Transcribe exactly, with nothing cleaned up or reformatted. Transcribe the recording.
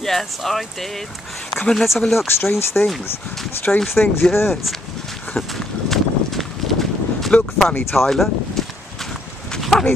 Yes, I did. Come on, let's have a look. Strange things. Strange things, yes. Look, Fanny Tyler. Fanny.